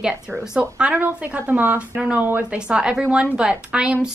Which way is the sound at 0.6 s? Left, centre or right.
Right.